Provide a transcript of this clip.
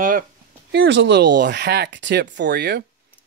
Here's a little hack tip for you.